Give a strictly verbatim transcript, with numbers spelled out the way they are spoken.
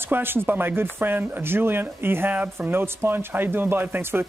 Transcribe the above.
Questions by my good friend Julian Ehab from NoteSponge. How you doing, bud? Thanks for the